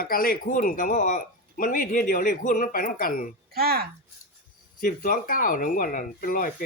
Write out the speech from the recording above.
ก็เลขคูณก็ว่ามันมีทีเดียวเลขคูณมันไปน้ำกัน ค่ะ 10 2 9นะงวดนั้นเป็นร้อย